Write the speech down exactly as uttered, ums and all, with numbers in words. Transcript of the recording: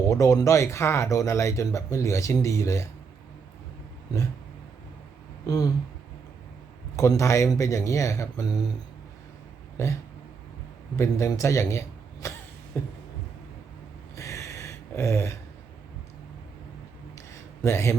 โดนด้อยค่าโดนอะไรจนแบบไม่เหลือชิ้นดีเลยนะ อืม คนไทยมันเป็นอย่างนี้ครับ มัน นะ เป็นซะอย่างเงี้ย เออ เนี่ยเห็น